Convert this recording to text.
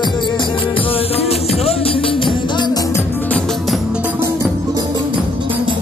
Gecemiz böyle olsun.